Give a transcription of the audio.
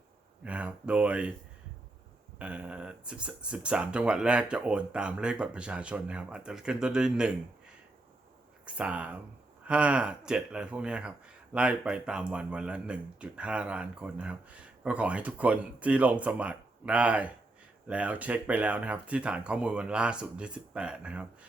นะครับ โดย13 จังหวัดแรกจะโอนตามเลขบัตรประชาชนนะครับ อาจจะขึ้นต้นด้วย 1 3 5 7 อะไรพวกนี้ครับ ไล่ไปตามวันวันละ 1.5 ล้านคนนะครับ ก็ขอให้ทุกคนที่ลงสมัครได้ แล้วเช็คไปแล้วนะครับ ที่ฐานข้อมูลวันล่าสุดที่ 18 นะครับ